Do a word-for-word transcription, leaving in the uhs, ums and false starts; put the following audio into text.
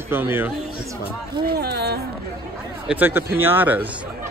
Film you. It's fun. Yeah. It's like the piñatas.